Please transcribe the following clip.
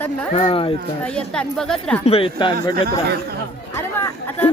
ना? हा, येतात. येतात, बघत राहा. येतात, बघत राहा. अरे मग आता.